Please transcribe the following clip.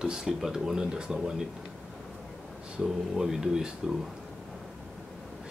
To sleep, but the owner does not want it. So what we do is to